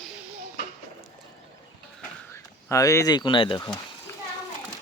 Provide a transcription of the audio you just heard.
আর এই যে কোনায় দেখো।